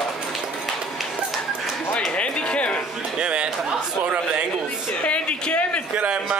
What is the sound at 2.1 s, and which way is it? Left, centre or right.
Music, left.